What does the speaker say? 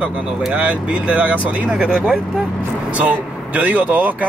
Cuando veas el bill de la gasolina que te cuesta. So, yo digo, todos los carros.